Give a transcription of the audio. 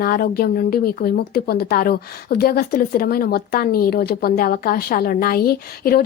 అనారోగ్యం నుండి మీకు విముక్తి పొందుతారు. ఉద్యోగస్తులు స్థిరమైన మొత్తాన్ని ఈ రోజు పొందే అవకాశాలు ఉన్నాయి. ఈరోజు.